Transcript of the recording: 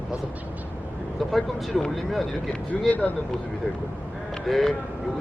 다섯. 그래서 팔꿈치를 올리면 이렇게 등에 닿는 모습이 될 거예요. 네, 여기.